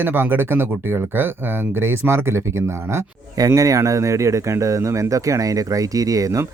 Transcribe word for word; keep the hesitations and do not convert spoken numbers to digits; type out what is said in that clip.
പങ്കെടുക്കുന്ന കുട്ടികൾക്ക് grace mark ലഭിക്കുന്നതാണ്. എങ്ങനെയാണ് അത് നേടിയെടുക്കേണ്ടതെന്നും എന്തൊക്കെയാണ് അതിന്റെ ക്രൈറ്റീരിയ എന്നും.